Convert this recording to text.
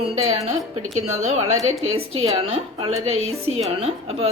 ഉണ്ടയാണ് പിടിക്കുന്നത്. വളരെ ടേസ്റ്റിയാണ്, വളരെ ഈസിയാണ്. അപ്പോൾ